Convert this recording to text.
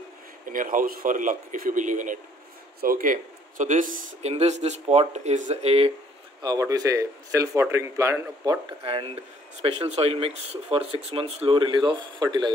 in your house for luck if you believe in it. So okay, so this pot is a what we say self-watering plant pot and special soil mix for 6 months slow release of fertilizer.